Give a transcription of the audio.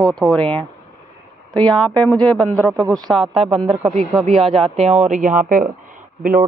बहुत हो रहे हैं। तो यहाँ पे मुझे बंदरों पे गुस्सा आता है, बंदर कभी कभी आ जाते हैं और यहाँ पे। बिलोट।